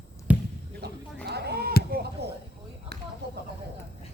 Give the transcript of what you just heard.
됐다.